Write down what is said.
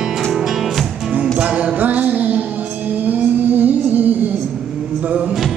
Nobody blame.